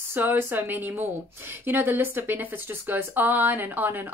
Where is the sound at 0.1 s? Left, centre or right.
Right.